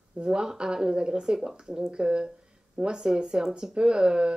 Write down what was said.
Voire à les agresser, quoi. Donc moi, c'est un petit peu.